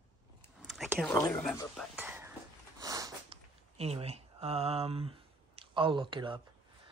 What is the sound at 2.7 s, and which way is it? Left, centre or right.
Sniff, centre.